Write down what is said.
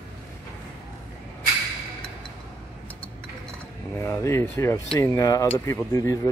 Now these here, I've seen other people do these.